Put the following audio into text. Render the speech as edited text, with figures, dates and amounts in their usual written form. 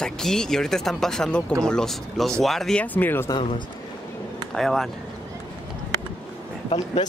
Aquí y ahorita están pasando como los guardias. Mírenlos nada más. Allá van. ¿Ves?